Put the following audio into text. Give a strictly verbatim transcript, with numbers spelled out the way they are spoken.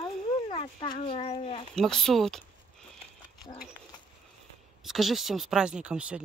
Максут, скажи всем с праздником сегодня.